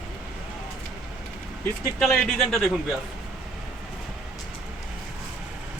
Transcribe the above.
Stick টালা এই ডিজাইনটা দেখুন ভিউয়ার্স।